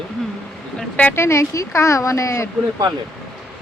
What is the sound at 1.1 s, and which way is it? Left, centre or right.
Speech, left.